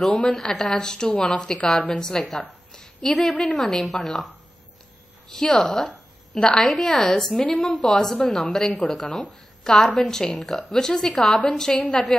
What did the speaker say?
Bromine attached to one of the carbons like that. இதை எப்படி நம்ம name பண்ணலாம்? Here, the idea is minimum possible numbering கொடுக்கணும் carbon chain, which is the carbon chain that we